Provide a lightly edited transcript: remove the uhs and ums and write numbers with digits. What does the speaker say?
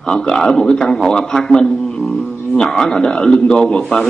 Họ ở một cái căn hộ apartment nhỏ nào đó ở London hoặc Paris.